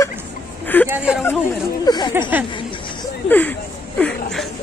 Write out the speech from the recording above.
Ya dieron número.